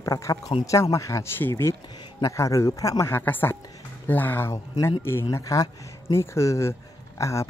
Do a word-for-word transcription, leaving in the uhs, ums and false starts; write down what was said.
ประทับของเจ้ามหาชีวิตนะคะ หรือพระมหากษัตริย์ลาวนั่นเองนะคะ นี่คืออา